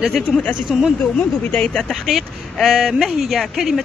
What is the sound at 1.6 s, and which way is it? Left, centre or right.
Speech, centre.